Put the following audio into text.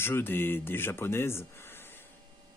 Jeu des japonaises.